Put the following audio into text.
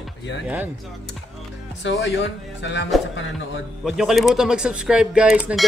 Ayan. Yan. So ayun, salamat sa panonood. Huwag niyo kalimutan mag-subscribe, guys. Nandiyan.